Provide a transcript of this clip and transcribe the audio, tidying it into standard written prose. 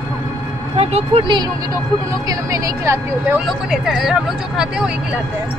हाँ, dog food नहीं लूँगी, डॉग फूड उन लोग के लिए मैं नहीं खिलाती हूँ, मैं उन लोग को नहीं, हम लोग जो खाते हैं वही खिलाते हैं।